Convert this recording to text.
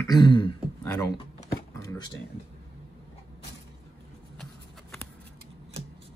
I don't understand.